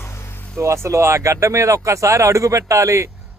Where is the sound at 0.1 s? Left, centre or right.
Left.